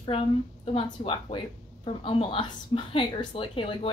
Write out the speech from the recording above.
From The Ones Who Walk Away from Omelas by Ursula K. Le Guin.